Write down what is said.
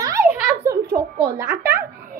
I have some chocolate?